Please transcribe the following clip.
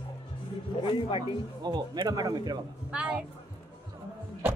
हो हो madam, madam इकडे बघा. बाय.